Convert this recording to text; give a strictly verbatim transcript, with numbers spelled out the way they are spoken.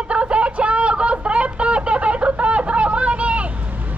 Pentru zece august, dreptate pentru toți românii!